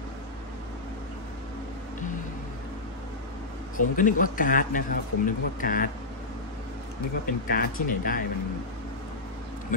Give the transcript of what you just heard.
ผมก็นึกว่าการ์ดนะครับผมนึกว่าการ์ด นึกว่าเป็นการ์ดที่ไหนได้มัน